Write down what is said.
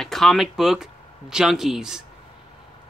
Comic Book Junkies.